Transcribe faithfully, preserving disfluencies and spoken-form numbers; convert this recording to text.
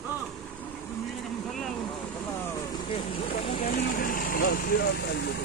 ସରିଲା ଆଉ।